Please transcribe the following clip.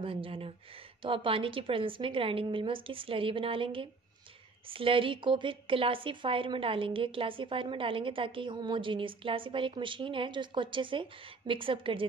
बन जाना। तो आप पानी की प्रेजेंस में ग्राइंडिंग मिल में उसकी स्लरी बना लेंगे। स्लरी को फिर क्लासीफायर में डालेंगे, क्लासीफायर में डालेंगे ताकि होमोजीनियस, क्लासीफायर एक मशीन है जो उसको अच्छे से मिक्सअप कर दे।